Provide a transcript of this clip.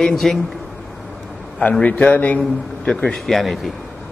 Changing and returning to Christianity.